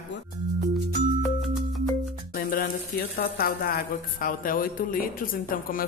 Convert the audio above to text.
Lembrando que o total da água que falta é 8 litros, então como eu